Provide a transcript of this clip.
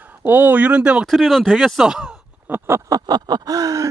오, 이런데 막 trail run 되겠어.